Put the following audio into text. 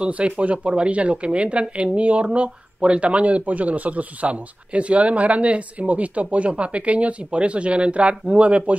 Son 6 pollos por varilla los que me entran en mi horno por el tamaño de pollo que nosotros usamos. En ciudades más grandes hemos visto pollos más pequeños y por eso llegan a entrar 9 pollos.